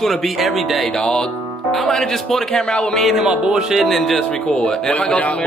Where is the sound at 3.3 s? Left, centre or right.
Centre.